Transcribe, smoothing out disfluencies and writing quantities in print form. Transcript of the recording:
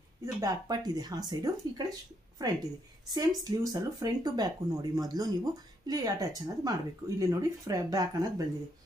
ಇದು back part ಇದೆ ಆ ಸೈಡು, ಈ ಕಡೆ ಫ್ರಂಟ್ ಇದೆ. ಸೇಮ್ ಸ್ಲೀವ್ಸಲ್ಲೂ ಫ್ರಂಟು ಬ್ಯಾಕು ನೋಡಿ ಮೊದಲು ನೀವು ಇಲ್ಲಿ ಅಟ್ಯಾಚ್ ಅನ್ನೋದು ಮಾಡಬೇಕು. ಇಲ್ಲಿ ನೋಡಿ ಬ್ಯಾಕ್ ಅನ್ನೋದು ಬಂದಿದೆ.